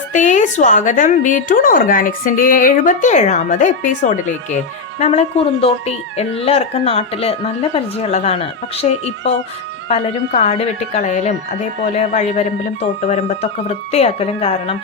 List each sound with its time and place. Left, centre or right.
0.1 s a woman's voice: left